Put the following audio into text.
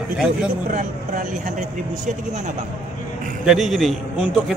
Itu peralihan retribusi atau gimana, Bang? Jadi gini, untuk kita